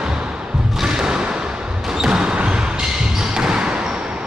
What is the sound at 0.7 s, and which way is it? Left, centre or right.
Thump, centre.